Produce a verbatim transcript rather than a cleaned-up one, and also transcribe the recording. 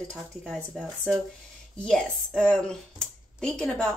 To talk to you guys about. So yes, um, thinking about